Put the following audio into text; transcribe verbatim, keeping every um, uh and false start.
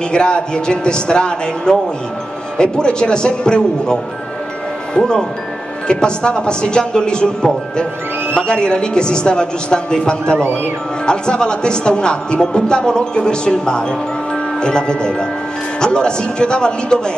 Immigrati e gente strana e noi, eppure c'era sempre uno, uno che passava passeggiando lì sul ponte, magari era lì che si stava aggiustando i pantaloni, alzava la testa un attimo, buttava un occhio verso il mare e la vedeva. Allora si inchiodava lì dove